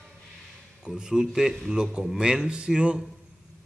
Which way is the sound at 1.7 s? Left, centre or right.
Centre.